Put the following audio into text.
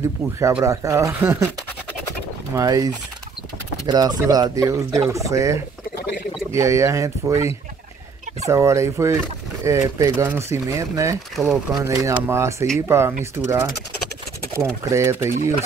De puxar pra cá, mas graças a Deus deu certo. E aí a gente foi, essa hora aí foi pegando o cimento, né? Colocando aí na massa aí para misturar o concreto aí, o